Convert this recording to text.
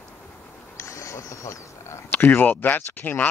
What the fuck is that? Well, that's came out.